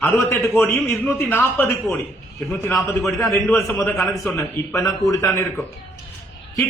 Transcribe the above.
68 கோடியும் 240 கோடி. 240 கோடி தான் 2 வருஷம் முதல் கணக்கு சொன்னேன். இப்ப நான் கூடித்தான் இருக்கும்.